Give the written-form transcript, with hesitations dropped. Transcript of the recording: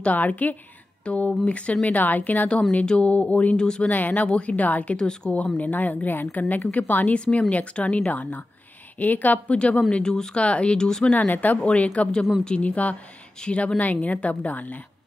उतार के तो मिक्सचर में डाल के ना, तो हमने जो ऑरेंज जूस बनाया ना वो ही डाल के तो उसको हमने ना ग्राइंड करना है, क्योंकि पानी इसमें हमने एक्स्ट्रा नहीं डालना। एक कप जब हमने जूस का ये जूस बनाना है तब, और एक कप जब हम चीनी का शीरा बनाएंगे ना तब डालना है।